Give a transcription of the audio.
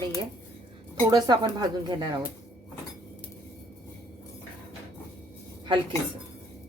नाही आहे, थोडंसं आपण भाजून घेणार आहोत हलकेसं.